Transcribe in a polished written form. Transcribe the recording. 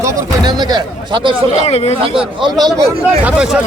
জবর কই নেন নাকি? 2700 টাকা, অল্প অল্প 2700।